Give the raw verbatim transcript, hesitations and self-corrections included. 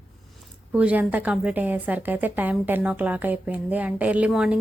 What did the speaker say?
పూజ అంతా కంప్లీట్ అయ్యేసరికి అయితే time ten ఓ clock అయిపోయింది. అంటే ఎర్లీ మార్నింగ్.